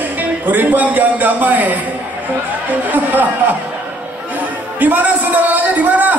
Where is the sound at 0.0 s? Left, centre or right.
Right.